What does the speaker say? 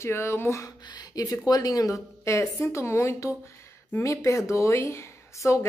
Te amo. E ficou lindo. Sinto muito, me perdoe, sou